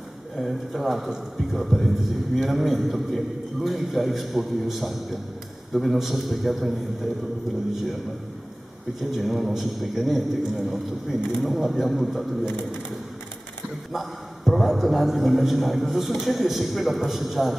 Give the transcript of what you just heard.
Tra l'altro, piccola parentesi, vi rammento che l'unica Expo che io sappia dove non si è sprecato niente è proprio quella di Genova, perché a Genova non si spreca niente, come è noto, quindi non abbiamo buttato via niente. Ma provate un attimo a immaginare cosa succede se quella passeggiata